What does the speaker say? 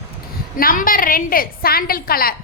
Number 2 sandal colour.